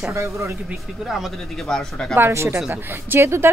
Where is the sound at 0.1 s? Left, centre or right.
Right.